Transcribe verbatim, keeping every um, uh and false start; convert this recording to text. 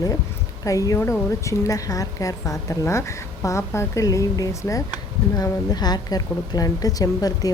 கையோட ஒரு சின்ன ஹேர் கேர் பார்த்துடலாம். பாப்பாவுக்கு லீவ் டேஸில் நான் வந்து ஹேர் கேர் கொடுக்கலான்ட்டு செம்பருத்தி.